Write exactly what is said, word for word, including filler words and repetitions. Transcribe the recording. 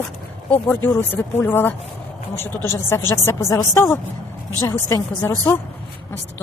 По бордюру випулювала, тому що тут уже все, вже все позаростало, вже густенько заросло. Ось тут.